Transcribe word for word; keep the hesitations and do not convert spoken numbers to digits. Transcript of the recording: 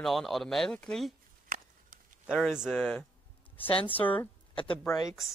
On automatically. There is a sensor at the brakes.